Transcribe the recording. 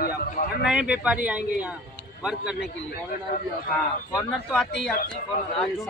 आपको हर नए व्यापारी आएंगे यहाँ वर्क करने के लिए। हाँ, फॉरनर तो आते ही आते हैं, फॉरनर आज।